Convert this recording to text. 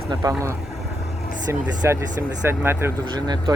Напевно, 70-80 метрів довжини.